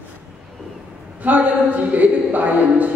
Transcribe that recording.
他因自己的大仁慈。